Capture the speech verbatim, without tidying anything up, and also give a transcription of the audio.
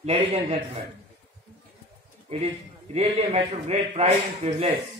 Ladies and gentlemen, it is really a matter of great pride and privilege.